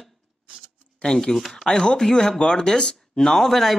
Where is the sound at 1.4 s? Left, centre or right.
Centre.